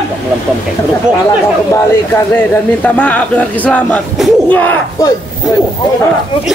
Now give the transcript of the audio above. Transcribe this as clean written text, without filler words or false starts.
Melempem kayak kerupuk. Kepala kau kembalikan deh dan minta maaf dengan Ki Slamet. Woi.